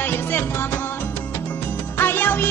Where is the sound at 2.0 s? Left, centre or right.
Left.